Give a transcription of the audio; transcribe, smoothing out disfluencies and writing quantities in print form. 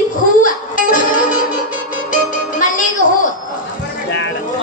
ಹೂವ, ಮಲ್ಲಿಗೆ ಹೂವ.